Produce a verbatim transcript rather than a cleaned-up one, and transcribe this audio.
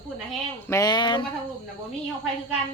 พูดนะแห้ง แม่น ลงมาทางหลุมนะบ่มีเฮาไผคือกัน